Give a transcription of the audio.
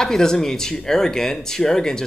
Happy doesn't mean you're too arrogant. Too arrogant just